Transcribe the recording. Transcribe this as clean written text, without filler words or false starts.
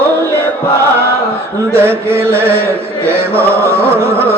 পাক দেখলে কেমন।